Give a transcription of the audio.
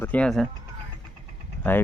ત્યાં છે.